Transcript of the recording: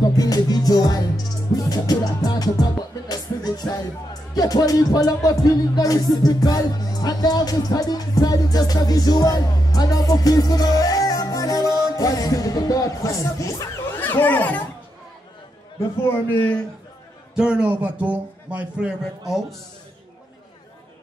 Up individual. We could have thought about, but me not spiritual. Get one equal and but feeling the reciprocal. And I have to study inside it just a visual. And I'm a feel to the way up on the mountain. One thing the dark side. Hold on. Before me turn over to my favorite house.